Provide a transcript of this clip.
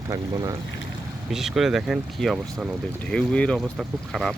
থাকবো না। বিশেষ করে দেখেন কি অবস্থা, নদীর ঢেউয়ের অবস্থা খুব খারাপ।